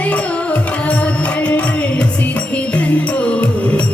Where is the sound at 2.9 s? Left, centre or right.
Left.